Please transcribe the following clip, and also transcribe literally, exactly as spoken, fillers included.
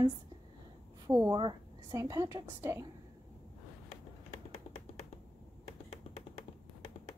For Saint Patrick's Day.